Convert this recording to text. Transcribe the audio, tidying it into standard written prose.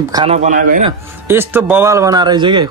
खाना बनाएको होइन, यस्तो बवाल बनाएर रहेछ कि।